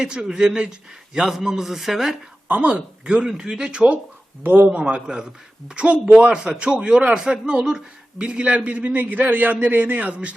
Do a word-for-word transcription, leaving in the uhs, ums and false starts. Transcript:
Üzerine yazmamızı sever ama görüntüyü de çok boğmamak lazım. Çok boğarsak, çok yorarsak ne olur? Bilgiler birbirine girer. Ya nereye ne yazmışlar?